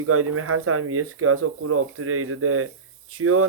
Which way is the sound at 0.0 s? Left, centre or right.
Right.